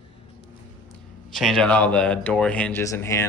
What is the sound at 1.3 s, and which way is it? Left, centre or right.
Speech, centre.